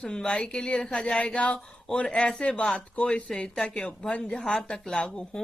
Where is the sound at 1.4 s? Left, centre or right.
Left.